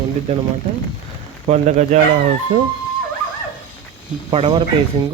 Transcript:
ఉండిద్ది అనమాట. 100 గజాల హౌస్, పడమర ఫేసింగ్.